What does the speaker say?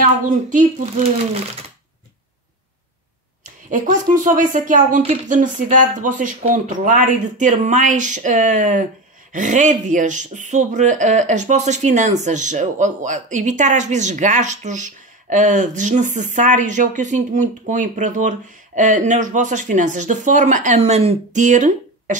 Algum tipo de... É quase como se houvesse aqui algum tipo de necessidade de vocês controlar e de ter mais rédeas sobre as vossas finanças, evitar às vezes gastos desnecessários. É o que eu sinto muito com o Imperador nas vossas finanças, de forma a manter a